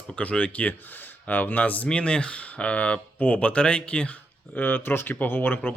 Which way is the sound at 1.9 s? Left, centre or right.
Centre.